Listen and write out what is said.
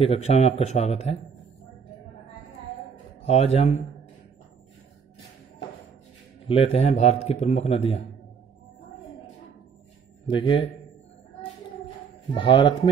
की कक्षा में आपका स्वागत है। आज हम लेते हैं भारत की प्रमुख नदियाँ। देखिए, भारत में।